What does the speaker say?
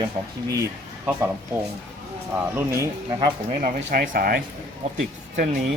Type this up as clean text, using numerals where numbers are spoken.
ยงของทีวีเข้ากับลำโพง รุ่นนี้นะครับ ผมแนะนำให้ใช้สาย optic เส้นนี้